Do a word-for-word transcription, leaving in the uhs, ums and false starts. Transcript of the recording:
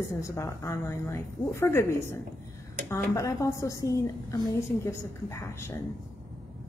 About online life, for good reason. Um, but I've also seen amazing gifts of compassion.